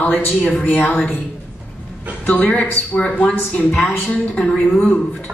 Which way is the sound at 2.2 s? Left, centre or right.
Left.